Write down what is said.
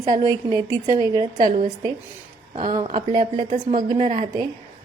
चालू आहे की नाही, तिचं वेगळंच चालू असते. आपल्या आपल्यातच मग्न राहते.